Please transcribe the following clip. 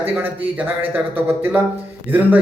ಗಣತಿ ಜನಗಣತಿ ಆಗುತ್ತೋ ಗೊತ್ತಿಲ್ಲ. ಇದರಿಂದ.